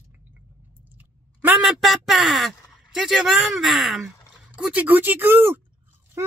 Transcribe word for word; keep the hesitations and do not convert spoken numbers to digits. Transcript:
Mama, Papa, Tete Vam Vam, Gucci Gucci Goo.